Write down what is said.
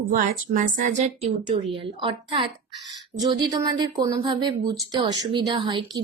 Watch massager tutorial, অর্থাৎ যদি তোমাদের কোনোভাবে বুঝতে অসুবিধা হয়।